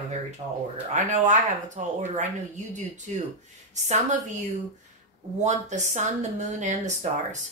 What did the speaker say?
A very tall order. I know I have a tall order. I know you do too. Some of you want the sun, the moon, and the stars.